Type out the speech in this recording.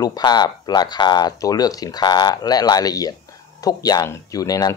รูปภาพ ราคา ตัวเลือกสินค้า และรายละเอียด ทุกอย่างอยู่ในนั้น